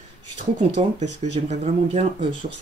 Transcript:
Je suis trop contente parce que j'aimerais vraiment bien sourcer.